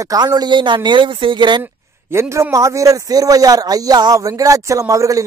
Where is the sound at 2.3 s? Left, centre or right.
Right.